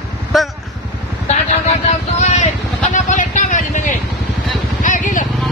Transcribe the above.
Tang. Tang, tang, tang, tang, tang. Kenapa lek tang aja nenge? Eh, gila.